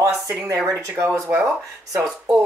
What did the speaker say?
Ice sitting there ready to go as well. So it's all